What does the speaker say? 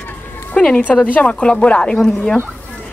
Quindi ho iniziato, diciamo, a collaborare con Dio.